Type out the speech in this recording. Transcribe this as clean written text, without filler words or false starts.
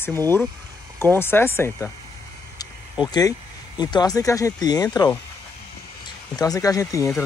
Muro com 60, ok? Então assim que a gente entra, ó. Então assim que a gente entra.